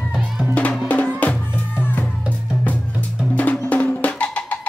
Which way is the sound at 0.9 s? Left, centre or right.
Left.